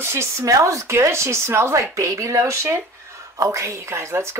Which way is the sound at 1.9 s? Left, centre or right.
Right.